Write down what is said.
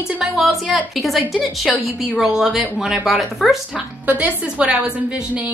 My walls yet because I didn't show you B-roll of it when I bought it the first time. But this is what I was envisioning.